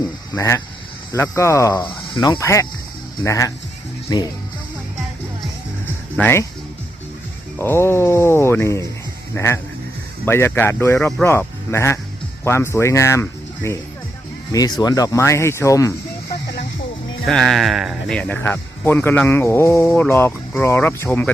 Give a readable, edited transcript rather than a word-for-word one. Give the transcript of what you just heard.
นะฮะ แล้วก็น้องแพะนะฮะ นี่ ไหน โอ้ นี่นะฮะ บรรยากาศโดยรอบๆนะฮะ ความสวยงาม นี่ มีสวนดอกไม้ให้ชม นี่ก็กำลังปลูกนี่นะ เนี่ยนะครับ คนกำลังโอ้รอรับชมกัน